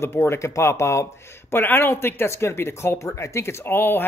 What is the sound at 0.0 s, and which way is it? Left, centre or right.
Speech, left.